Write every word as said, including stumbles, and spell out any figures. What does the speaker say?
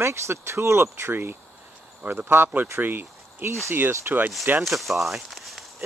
Makes the tulip tree or the poplar tree easiest to identify.